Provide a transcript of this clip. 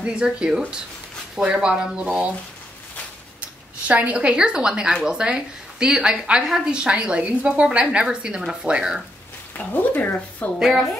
These are cute. Flare bottom, little shiny. Okay, here's the one thing I will say. I've had these shiny leggings before, but I've never seen them in a flare. Oh, they're a flare. They're a